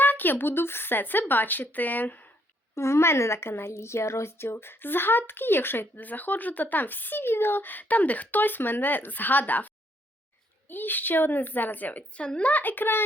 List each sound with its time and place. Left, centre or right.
0.0 s a woman's voice: left
2.7 s a woman's voice: left